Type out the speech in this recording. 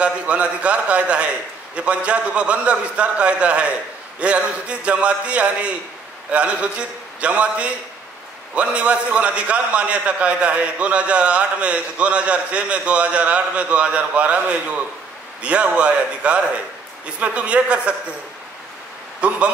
One अधिकार कायदा है, ये पंचायत उपबंध विस्तार कायदा है, ये अनुसूचित जमाती यानी अनुसूचित जमाती वन निवासी वन अधिकार मान्यता कायदा है। 2008 में, 2006 में, 2008 में, 2012 में जो दिया हुआ है अधिकार है, इसमें तुम ये कर सकते हो। तुम।